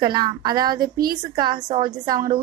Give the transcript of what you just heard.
இருக்கலாம். அதாவது பீஸுக்காக சோல்ஜர்ஸ் அவங்களோட.